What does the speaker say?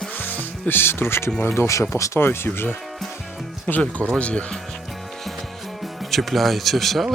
Десь трошки має довше постоїть і вже корозія чіпляється все. Але